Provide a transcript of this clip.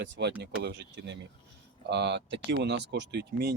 Працювати ніколи в житті не міг. А такі у нас коштують мінімум.